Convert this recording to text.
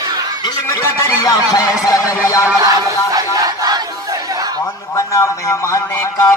इल्म का दरिया, फैज़ का दरिया, कौन बना मेहमाने का।